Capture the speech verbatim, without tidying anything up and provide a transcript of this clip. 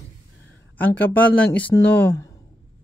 Ang kapal ng snow.